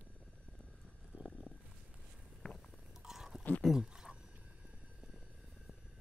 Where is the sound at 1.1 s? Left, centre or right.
Right.